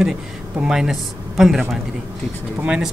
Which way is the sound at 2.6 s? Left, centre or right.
Centre.